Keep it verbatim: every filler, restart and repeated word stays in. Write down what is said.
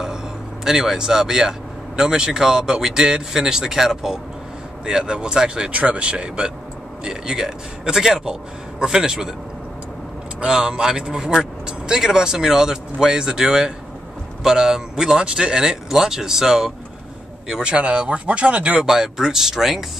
Anyways, uh, but yeah, no mission call, but we did finish the catapult. Yeah, that was actually a trebuchet, but yeah, you get it. It's a catapult. We're finished with it. Um, I mean, we're thinking about some, you know, other ways to do it, but um, we launched it and it launches. So yeah, we're trying to we're, we're trying to do it by brute strength.